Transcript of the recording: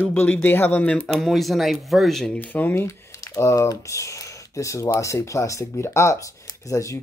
Do believe they have a moissanite version, you feel me? This is why I say plastic be the ops, because as you